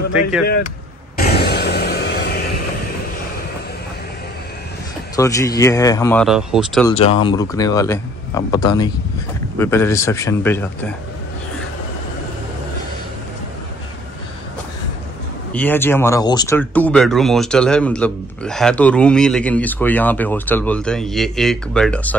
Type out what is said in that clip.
Take care. तो जी ये है हमारा हॉस्टल जहाँ हम रुकने वाले हैं। अब पता नहीं, अभी पहले रिसेप्शन पे जाते हैं। ये है जी हमारा hostel, 2 bedroom hostel है, मतलब है तो रूम ही, लेकिन इसको यहाँ पे हॉस्टल बोलते हैं। ये एक बेड।